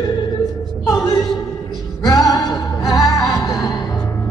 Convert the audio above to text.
Holy right.